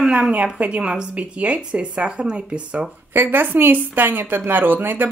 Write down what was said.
Нам необходимо взбить яйца и сахарный песок. Когда смесь станет однородной,